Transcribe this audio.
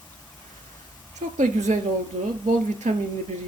Çok da güzel oldu. Bol vitaminli bir